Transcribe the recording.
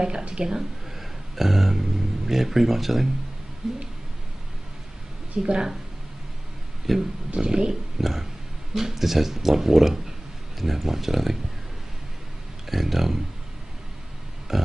Wake up together? Yeah, pretty much, I think. Yeah. So you got up? Yep. Did you eat? No. Just has like water. Didn't have much, I don't think. And.